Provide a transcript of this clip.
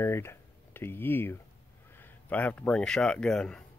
Married to you. If I have to bring a shotgun,